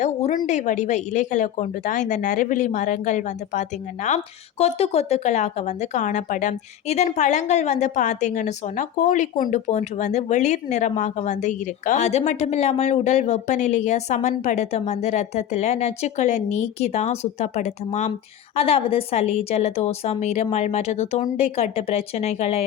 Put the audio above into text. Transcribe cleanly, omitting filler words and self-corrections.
உருண்டை வடிவ இலைகளை கொண்டு தான் இந்த நறுவிலி மரங்கள் வந்து பார்த்திங்கன்னா கொத்து கொத்துக்களாக வந்து காணப்படும். இதன் பழங்கள் வந்து பார்த்தீங்கன்னு சொன்னால் கோழி குண்டு போன்று வந்து வெளிர் நிறமாக வந்து இருக்கும். அது மட்டும் இல்லாமல் உடல் வெப்பநிலையை சமன்படுத்தும் வந்து ரத்தத்தில் நச்சுக்களை நீக்கி தான் சுத்தப்படுத்துமாம். அதாவது சளி, ஜலதோஷம், இருமல் மற்றது தொண்டை கட்டு பிரச்சனைகளை.